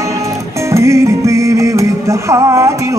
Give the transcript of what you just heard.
Pretty baby with the high.